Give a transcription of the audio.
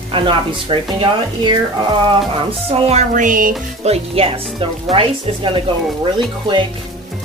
I know I'll be scraping y'all ear off. I'm sorry. But yes, the rice is gonna go really quick.